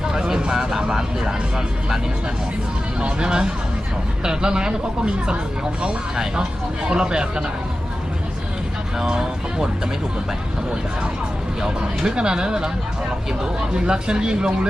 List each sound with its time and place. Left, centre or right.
0.1 s speech: centre
3.0 s speech: right
9.0 s speech: centre
11.6 s speech: centre
13.7 s speech: right